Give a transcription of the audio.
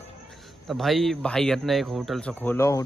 तो भाई, भाई ने एक होटल से खोलो।